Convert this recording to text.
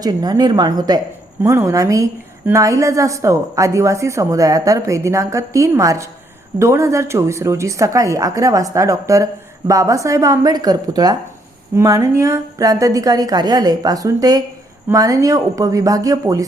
चिन्ह निर्माण होत आहे. म्हणून आम्ही नाईलाजास्तव आदिवासी समुदायातर्फे दिनांक 3 मार्च 2024 रोजी सकाळी 11 वाजता डॉक्टर बाबासाहेब आंबेडकर पुतळा, माननीय प्रांताधिकारी कार्यालय पासून ते माननीय उपविभागीय पोलीस.